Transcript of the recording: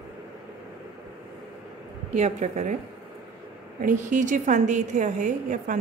या प्रकारे. आणि ही जी फांदी इथे आहे या फांदी.